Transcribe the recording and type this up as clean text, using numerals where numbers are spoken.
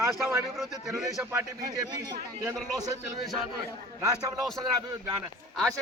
రాష్ట్రం అభివృద్ధి Telugu Desam party BJP కేంద్రంలో వస్తుంది, తెలుగుదేశం రాష్ట్రంలో వస్తుంది అభివృద్ధి ఆశ.